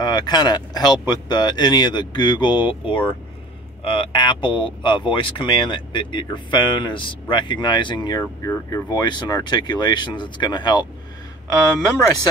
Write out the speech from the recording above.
Kind of help with any of the Google or Apple voice command that your phone is recognizing your voice and articulations. It's going to help. Remember I said